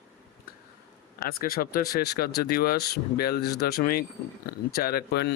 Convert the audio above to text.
আজকে সপ্তাহের শেষ কার্য দিবস 42.41 পয়েন্ট।